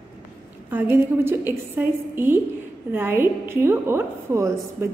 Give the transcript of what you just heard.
आगे देखो बच्चों, exercise E, right true और फॉल्स।